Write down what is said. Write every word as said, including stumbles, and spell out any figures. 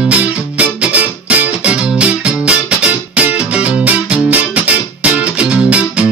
(no speech)